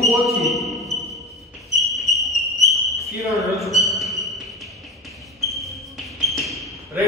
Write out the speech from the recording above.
ઓથી કિરણ રજૂ.